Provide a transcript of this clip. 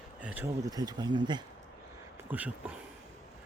예, 저거도 대주가 있는데 붓꽃이 없고.